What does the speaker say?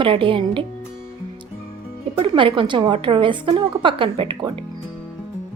Ready అండి. ఇప్పుడు మరి కొంచెం వాటర్ వేసుకుని ఒక పక్కన పెట్టుకోండి.